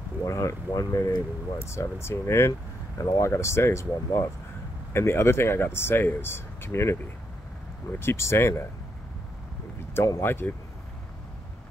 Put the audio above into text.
1 minute and what, 17 in, and all I got to say is one love. And the other thing I got to say is community. I'm going to keep saying that. If you don't like it,